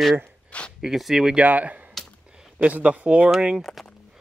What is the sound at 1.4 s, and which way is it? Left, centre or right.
Speech, right.